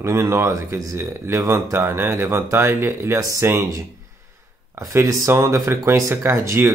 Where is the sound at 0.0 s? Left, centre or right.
Right.